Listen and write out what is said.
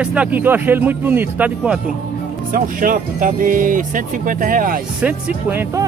Esse daqui que eu achei ele muito bonito, tá de quanto? Esse é um champo, tá de R$ 150. 150,